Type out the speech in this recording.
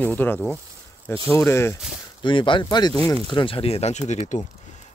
오더라도 겨울에 눈이 빨리, 빨리 녹는 그런 자리에 난초들이 또.